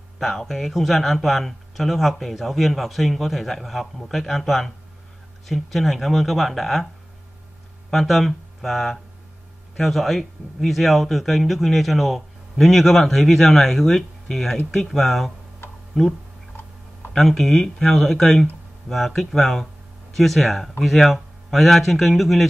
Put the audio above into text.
Tạo cái không gian an toàn cho lớp học để giáo viên và học sinh có thể dạy và học một cách an toàn. Xin chân thành cảm ơn các bạn đã quan tâm và theo dõi video từ kênh Đức Huy Lê Channel. Nếu như các bạn thấy video này hữu ích thì hãy kích vào nút đăng ký theo dõi kênh và kích vào chia sẻ video. Ngoài ra trên kênh Đức Huy Lê.